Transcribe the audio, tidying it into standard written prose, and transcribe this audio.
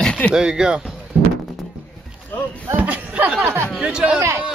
There you go. Good job. Okay.